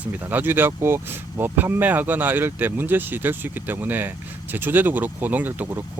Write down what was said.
나중에 돼갖고 뭐 판매하거나 이럴 때 문제시 될 수 있기 때문에 제초제도 그렇고 농약도 그렇고.